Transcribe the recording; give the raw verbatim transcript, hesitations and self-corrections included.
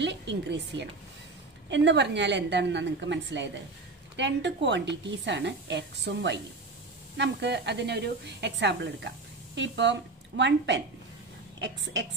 Increase ചെയ്യണം എന്ന് പറഞ്ഞാൽ എന്താണെന്നാണ് നിങ്ങൾക്ക് മനസ്സിലായത്? രണ്ട് ക്വാണ്ടിറ്റീസ് ആണ് എക്സും വൈയും. നമുക്ക് അതിനൊരു എക്സാമ്പിൾ എടുക്കാം. ഇപ്പം one pen X X.